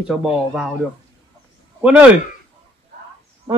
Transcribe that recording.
Cho bò vào được. Quân ơi!